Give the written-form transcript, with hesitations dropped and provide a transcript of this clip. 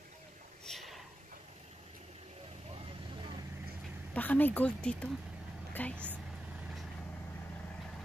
Baka may gold dito, guys.